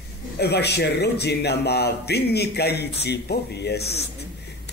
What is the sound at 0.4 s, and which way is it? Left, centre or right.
Speech, left.